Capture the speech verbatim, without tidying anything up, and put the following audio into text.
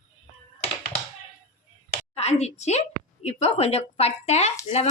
காஞ்சிச்சு. இப்போ கொஞ்சம் பட்டை, லவங்கம்.